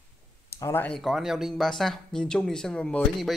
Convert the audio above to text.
Còn lại thì có Unyielding 3 sao. Nhìn chung thì server mới thì bây.